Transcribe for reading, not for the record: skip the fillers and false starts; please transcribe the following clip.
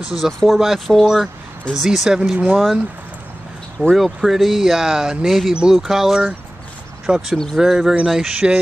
This is a 4x4 Z71, real pretty navy blue color. Truck's in very, very nice shape.